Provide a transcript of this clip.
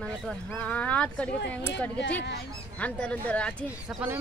तोहर हाथ कट गए, अंगुली कट गई, ठीक? हम तेरे अथी सपने।